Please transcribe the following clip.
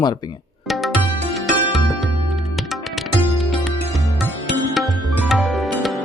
இருப்பீங்க.